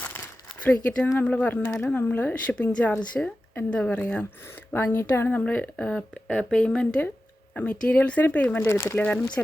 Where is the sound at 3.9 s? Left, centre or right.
Left.